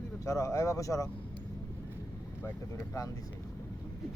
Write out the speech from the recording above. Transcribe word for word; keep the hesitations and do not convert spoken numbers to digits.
সরো, এই বাবু সরো। কয়েকটা দুটো টান দিছে।